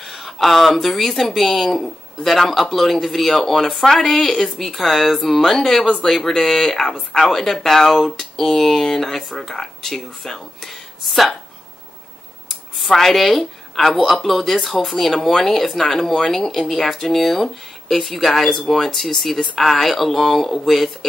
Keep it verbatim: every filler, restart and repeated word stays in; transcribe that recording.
Um, the reason being that I'm uploading the video on a Friday is because Monday was Labor Day. I was out and about and I forgot to film. So, Friday, I will upload this hopefully in the morning, if not in the morning, in the afternoon, if you guys want to see this eye along with